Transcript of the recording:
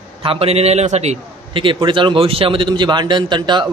ठामपणे निर्णय लेण्यासाठी. ठीक आहे, पुढे चालून भविष्यामध्ये तुमची भांडण तंटा.